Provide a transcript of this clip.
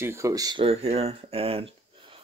Coaster here, and